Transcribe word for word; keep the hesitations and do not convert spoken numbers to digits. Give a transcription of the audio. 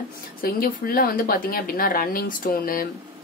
So இங்கே ஃபுல்லாக வந்து பார்த்தீங்க அப்படின்னா ரன்னிங் ஸ்டோனு.